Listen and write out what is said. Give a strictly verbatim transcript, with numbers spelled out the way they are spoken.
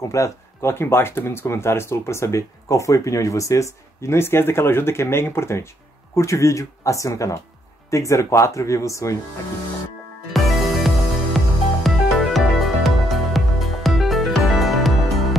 Completo, coloque embaixo também nos comentários, estou louco pra saber qual foi a opinião de vocês. E não esquece daquela ajuda que é mega importante. Curte o vídeo, assina o canal. Take zero quatro, viva o sonho aqui.